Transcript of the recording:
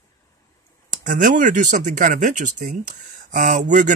And then we're going to do something kind of interesting. We're going